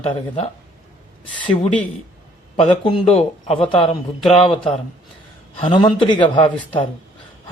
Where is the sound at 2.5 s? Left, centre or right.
Left.